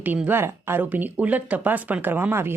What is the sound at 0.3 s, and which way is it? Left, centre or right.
Speech, right.